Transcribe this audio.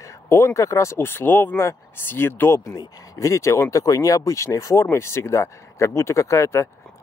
Он как раз условно съедобный. Видите, он такой необычной формы всегда, как будто какая-то